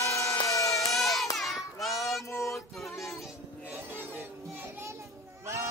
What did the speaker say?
La motho le lennye le lennye.